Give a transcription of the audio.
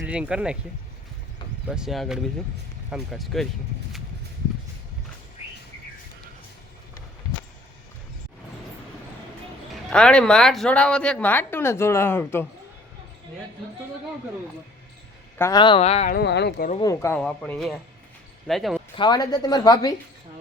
Editing કરી નાખીએ, પછી આગળ બીજું કામકાજ કરીશું. આણે માઠ જોડાવો તો એક માટું ને જોડાવો તો કામ આણું આણું કરવું કામ આપણે અહીંયા લઈ જાઉં. ખાવાના જ દે તમારી ભાભી.